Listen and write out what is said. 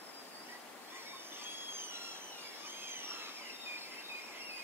(no speech)